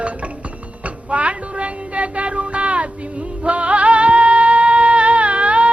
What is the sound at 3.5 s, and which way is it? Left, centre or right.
Music, right.